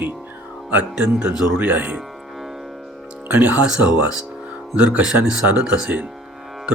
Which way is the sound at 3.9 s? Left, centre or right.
Centre.